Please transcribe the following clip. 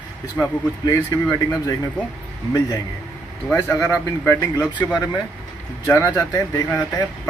इसमें आपको कुछ प्लेयर्स के भी बैटिंग ग्लव्स देखने को मिल जाएंगे। तो गाइस अगर आप इन बैटिंग ग्लव्स के बारे में जानना चाहते हैं, देखना चाहते हैं,